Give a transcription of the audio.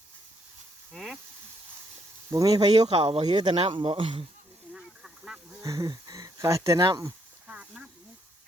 หืม บ่มีไผหิวข้าวบ่ หิวแต่น้ำบ่ มีแต่น้ำ ขาดน้ำเฮ้ย ขาดแต่น้ำ ขาดน้ำเฮ้ย